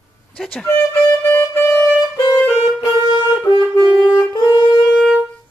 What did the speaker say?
Cha-cha.